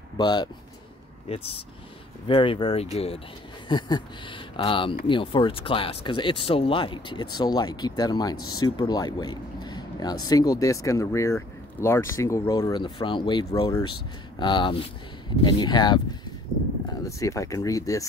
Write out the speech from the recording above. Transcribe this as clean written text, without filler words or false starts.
But it's very, very good, you know, for its class, because it's so light. It's so light. Keep that in mind. Super lightweight. Single disc in the rear, large single rotor in the front, waved rotors. And you have, let's see if I can read this.